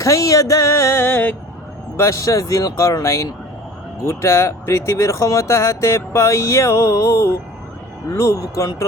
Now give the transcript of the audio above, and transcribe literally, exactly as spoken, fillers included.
খাইয়া দেখ, বাদশাহ জিলকারনাইন গোটা পৃথিবীর ক্ষমতা হাতে পাইয়াও লোভ কন্ট্রোল।